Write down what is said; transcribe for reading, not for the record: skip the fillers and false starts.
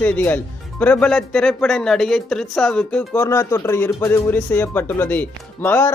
செய்திகள். பிரபல திரைப்பட நடிகை த்ரிஷாவுக்கு கொரோனா தொற்று இருப்பது உறுதி செய்யப்பட்டுள்ளது.